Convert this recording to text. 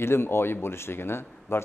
Ilm oyi bo'lishligini.